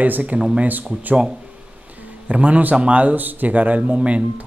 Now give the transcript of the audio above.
Parece que no me escuchó. Hermanos amados, llegará el momento.